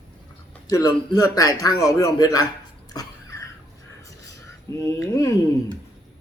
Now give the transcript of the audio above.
ที่เราเนื้อแตกทางออกพี่น้องเพชรละ